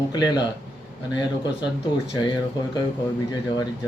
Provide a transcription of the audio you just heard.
મોકલેલા અને એ લોકો સંતુષ્ટ છે. એ લોકોએ કહ્યું કે હવે બીજે જવાની.